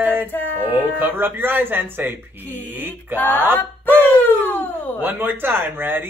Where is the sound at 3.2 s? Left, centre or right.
Left.